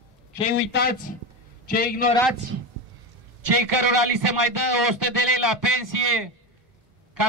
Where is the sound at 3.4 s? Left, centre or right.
Right.